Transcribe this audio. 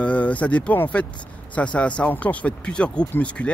Ça dépend en fait, ça enclenche en fait plusieurs groupes musculaires.